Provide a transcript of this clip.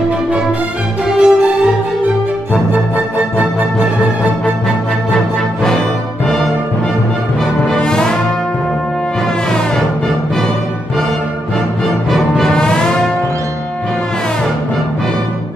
(no speech)